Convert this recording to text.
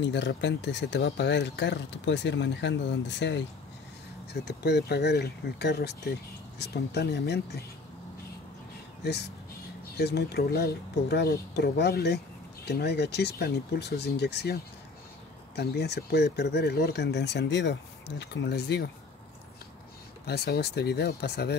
Y de repente se te va a apagar el carro. Tú puedes ir manejando donde sea y se te puede apagar el carro espontáneamente. Es muy probable que no haya chispa ni pulsos de inyección. También se puede perder el orden de encendido, como les digo. Pasa este video para saber.